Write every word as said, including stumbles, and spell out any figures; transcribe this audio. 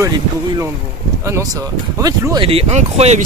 Elle est brûlante, bon. Ah non, ça va. En fait, l'eau, elle est incroyable.